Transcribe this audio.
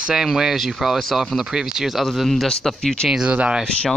Same way as you probably saw from the previous years, other than just the few changes that I've shown.